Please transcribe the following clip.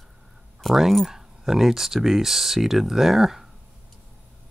Ring that needs to be seated there.